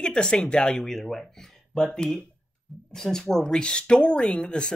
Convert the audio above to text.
Get the same value either way. But since we're restoring the